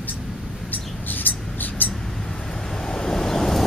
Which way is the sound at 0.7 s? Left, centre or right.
Left.